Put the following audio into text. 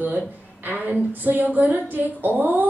And so you're going to take all